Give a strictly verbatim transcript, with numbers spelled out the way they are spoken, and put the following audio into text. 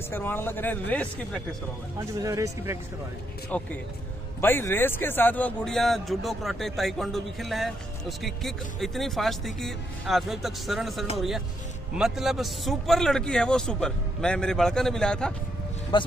करवाने लग रहे हैं, रेस की प्रैक्टिस करवाओगे? हाँ जी भैया, रेस की प्रैक्टिस करवा रहे हैं। ओके भाई, रेस के साथ वह गुड़िया judo, karate, taekwondo भी खेला है। उसकी किक इतनी फास्ट थी कि हाथ में तक शरण शरण हो रही है। मतलब सुपर लड़की है वो, सुपर। मैं मेरे बालका ने भी लाया था बस।